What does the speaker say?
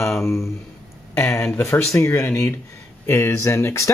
And the first thing you're going to need is an extension.